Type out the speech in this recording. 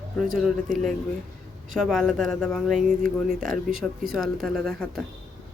প্রয়োজন ওটাতেই লাগবে। সব আলাদা আলাদা, বাংলা, ইংরেজি, গণিত, আরবি সব কিছু আলাদা আলাদা খাতা।